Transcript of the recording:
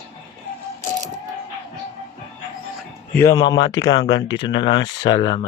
Yun mga kamatik, hanggang dito na lang. Salamat.